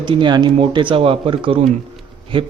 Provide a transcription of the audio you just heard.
आणि मोटेचा वापर करून हे.